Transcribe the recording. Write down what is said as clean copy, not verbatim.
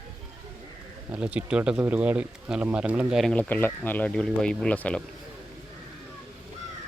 നല്ല ചുറ്റുവട്ടത്ത് ഒരുപാട് നല്ല മരങ്ങളും കാര്യങ്ങളൊക്കെ ഉള്ള നല്ല അടിപൊളി വൈബുള്ള സ്ഥലം.